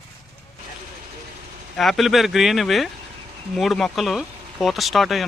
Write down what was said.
Apple bear green ఇవి 3 మొక్కలు పూత స్టార్ట్ అయ్యి.